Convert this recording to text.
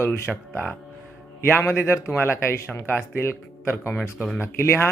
करू शकता. यामध्ये जर तुम्हाला काही शंका असतील तर कमेंट्स करून नक्की लिहा.